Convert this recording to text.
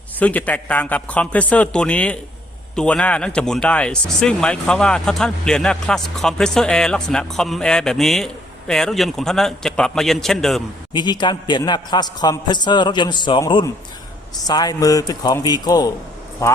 ซึ่งจะแตกต่างกับคอมเพรสเซอร์ตัวนี้ ตัวหน้านั้นจะหมุนได้ ซึ่งหมายความว่าถ้าท่านเปลี่ยนหน้าคลัตช์คอมเพรสเซอร์แอร์ลักษณะคอมแอร์แบบนี้แอร์รถยนต์ของท่านนั้นจะกลับมาเย็นเช่นเดิม วิธีการเปลี่ยนหน้าคลัตช์คอมเพรสเซอร์รถยนต์ 2 รุ่น ซ้ายมือเป็นของวีโก้ขวา